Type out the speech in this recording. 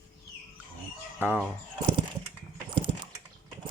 อ้าว